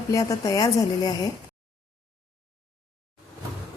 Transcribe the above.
आपले आता तयार झालेले आहे.